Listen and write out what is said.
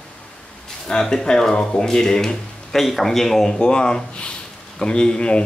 Tiếp theo là cuộn dây điện, cái cọng dây nguồn của cọng dây nguồn.